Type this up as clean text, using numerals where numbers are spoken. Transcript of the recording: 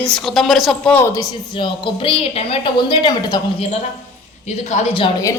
Is ಕೊತ್ತಂಬರಿ ಸೊಪ್ಪು, this is ಕೊಬ್ಬರಿ, ಟೊಮೆಟೊ. ಒಂದೇ ಟೊಮೆಟೊ ತಗೊಂಡಿದ್ಯಲ್ಲ, ಇದು ಖಾಲಿ ಜಾಡು. ಏನು?